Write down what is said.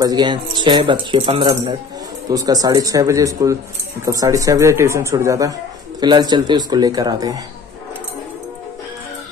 बज गए हैं 6:15, तो उसका 6:30 बजे स्कूल, मतलब 6:30 बजे ट्यूशन छूट जाता। फिलहाल चलते उसको लेकर आते हैं।